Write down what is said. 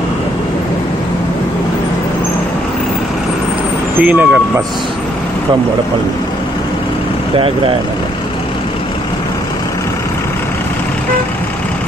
T Nagar bus from Vadapalani, Thyagaraya Nagar.